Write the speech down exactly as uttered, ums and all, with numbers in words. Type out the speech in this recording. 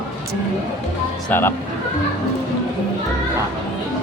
Sarap.